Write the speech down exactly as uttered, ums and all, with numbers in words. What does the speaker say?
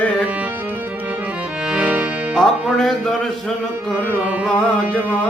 આપણે દર્શન કરવા જવા.